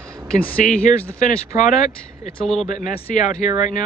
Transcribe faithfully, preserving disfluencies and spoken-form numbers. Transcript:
You can see here's the finished product. It's a little bit messy out here right now.